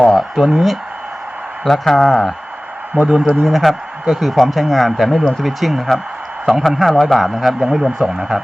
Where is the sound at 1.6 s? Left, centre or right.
Centre.